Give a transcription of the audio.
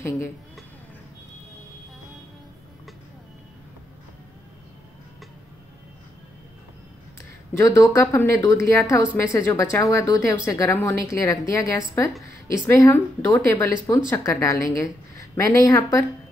जो 2 कप हमने दूध लिया था उसमें से जो बचा हुआ दूध है उसे गर्म होने के लिए रख दिया गैस पर। इसमें हम 2 टेबलस्पून शक्कर डालेंगे। मैंने यहाँ पर